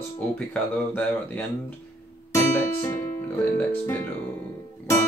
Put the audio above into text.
All picado there at the end. Index, middle, index, middle, 1.